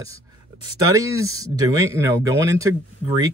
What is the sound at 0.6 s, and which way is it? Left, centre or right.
Speech, right.